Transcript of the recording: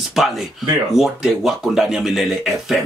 Pale wote wako ndani ya Milele FM.